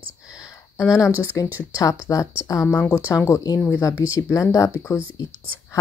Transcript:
And then I'm just going to tap that Mango Tango in with a beauty blender because it